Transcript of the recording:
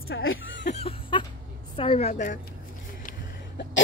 Time. Sorry about that.